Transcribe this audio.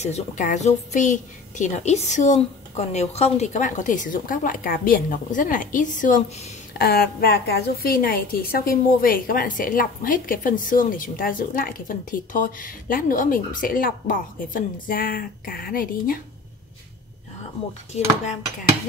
Sử dụng cá rô phi thì nó ít xương, còn nếu không thì các bạn có thể sử dụng các loại cá biển, nó cũng rất là ít xương. Và cá rô phi này thì sau khi mua về các bạn sẽ lọc hết cái phần xương để chúng ta giữ lại cái phần thịt thôi. Lát nữa mình cũng sẽ lọc bỏ cái phần da cá này đi nhá. Đó, 1 kg cá này.